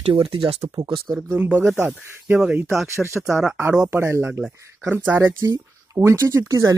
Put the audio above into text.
गोष्टीवरती जास्त फोकस करतो. तुम्ही बघत आहात, हे बघा, इथं अक्षरशः चारा आडवा पडायला लागलाय, कारण चाऱ्याची उंचीच इतकी झाली.